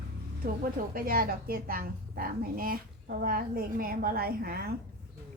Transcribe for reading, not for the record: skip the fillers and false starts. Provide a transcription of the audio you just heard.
ถูกบ่ถูกก็ยาดอกเจตังตามให้แน่ เพราะว่าเลขแม่บ่หลายหาง